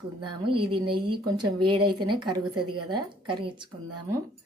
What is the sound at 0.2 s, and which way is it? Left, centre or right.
A woman's voice, centre.